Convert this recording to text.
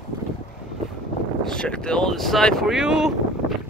Let's check the other side for you.